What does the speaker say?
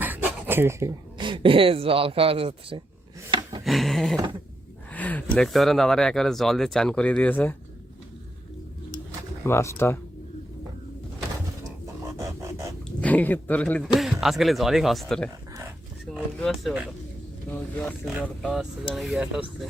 জল খাওয়া যাচ্ছে। দেখতে পারেন দাদারা একেবারে জল দিয়ে চান করিয়ে দিয়েছে মাছটা। তোর খালি আজকাল জলই খাওয়াচ্ছে তোরে। মুখ ধোয়াচ্ছে বলো, মুখ ধোয়াচ্ছে, জল খাওয়াচ্ছে, যেন গ্যাস হচ্ছে।